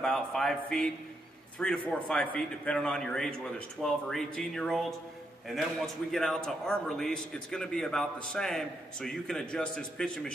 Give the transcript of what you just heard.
About 5 feet, 3 to 4 or 5 feet, depending on your age, whether it's 12 or 18-year-olds. And then once we get out to arm release, it's going to be about the same, so you can adjust this pitching machine.